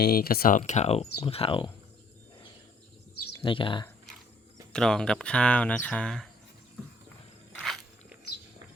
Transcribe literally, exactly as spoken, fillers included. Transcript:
กระสอบข้าวเขา แล้วก็ กล่องกับข้าวนะคะ